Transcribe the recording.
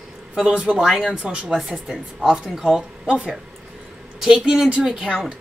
for those relying on social assistance, often called welfare, taking into account